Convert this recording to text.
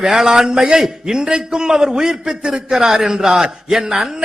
வேளாண்மையை இன்றைக்கும் அவர் உயிர்ப்பித்திருக்கிறார் என்றார். என் அன்னை.